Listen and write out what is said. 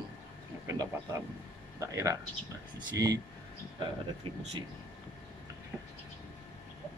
Pendapatan daerah dari sisi retribusi.